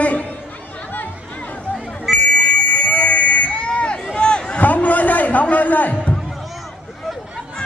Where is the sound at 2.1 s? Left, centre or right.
Left.